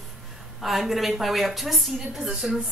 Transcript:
I'm going to make my way up to a seated position.